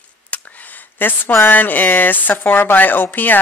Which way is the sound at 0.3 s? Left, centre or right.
Left.